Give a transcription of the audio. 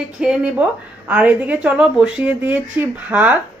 খেয়ে নিব। আর এদিকে চলো বসিয়ে দিয়েছি ভাত।